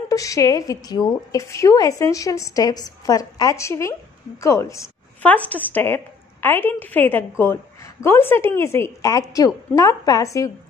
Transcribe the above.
To share with you a few essential steps for achieving goals. First step, identify the goal. Goal setting is a active, not passive.